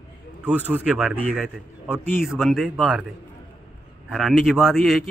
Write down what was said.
ठूस ठूस के भर दिए गए थे और 30 बंदे बाहर थे। हैरानी की बात यह है कि।